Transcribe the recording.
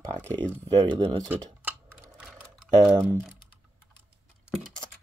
Pack kit is very limited.